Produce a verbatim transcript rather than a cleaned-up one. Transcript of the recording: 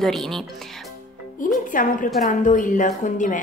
Iniziamo preparando il condimento.